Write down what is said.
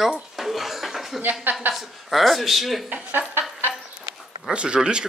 Non? Hein? Séché. Ouais, c'est joli ce que